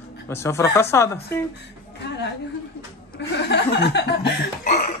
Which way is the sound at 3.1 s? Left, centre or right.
Left.